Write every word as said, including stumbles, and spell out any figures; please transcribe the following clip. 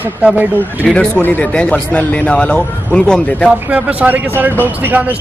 सकता है भाई डॉग। ब्रीडर्स को नहीं देते हैं, पर्सनल लेना वाला हो उनको हम देते हैं। आपको यहाँ पे सारे के सारे डॉग्स दिखाने।